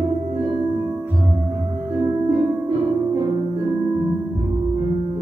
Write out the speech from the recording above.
(no speech)